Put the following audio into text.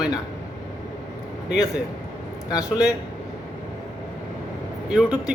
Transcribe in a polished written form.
না, ঠিক আছে? তা আসলে ইউটিউব থেকে।